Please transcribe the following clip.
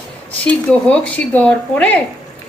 সিদ্ধ হোক, সিদ্ধ হওয়ার পরে।